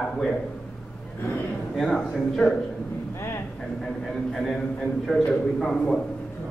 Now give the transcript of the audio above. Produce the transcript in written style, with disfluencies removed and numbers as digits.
Where? In us, in the church. And the church has become what?